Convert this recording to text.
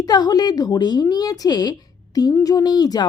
তাহলে ধরেই নিয়েছে তিনজনেই।